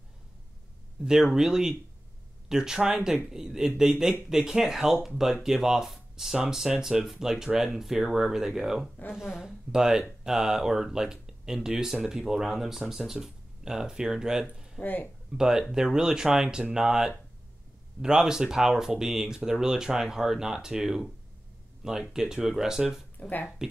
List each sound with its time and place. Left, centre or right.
1.0 s speech: centre
14.8 s speech: left
15.3 s speech: centre
22.1 s speech: centre
23.1 s speech: left